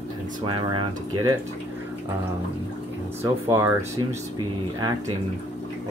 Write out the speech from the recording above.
And swam around to get it. And so far seems to be acting